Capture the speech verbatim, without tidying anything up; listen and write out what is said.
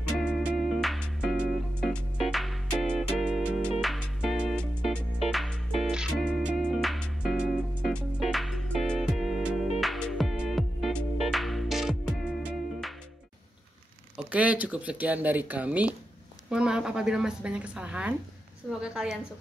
Oke, cukup sekian dari kami. Mohon maaf apabila masih banyak kesalahan. Semoga kalian suka.